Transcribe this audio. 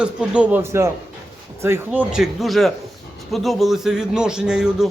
Сподобався цей хлопчик, дуже сподобалося відношення його до.